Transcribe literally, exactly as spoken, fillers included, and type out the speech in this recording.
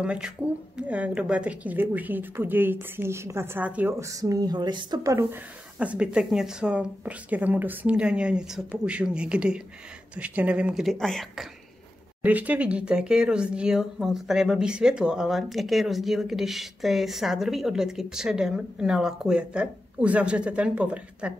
Domečků, kdo budete chtít využít v Budějcích dvacátého osmého listopadu a zbytek něco prostě vemu do snídaně, něco použiju někdy, to ještě nevím kdy a jak. Když ještě vidíte, jaký je rozdíl, no to tady je blbý světlo, ale jaký je rozdíl, když ty sádrové odlitky předem nalakujete, uzavřete ten povrch, tak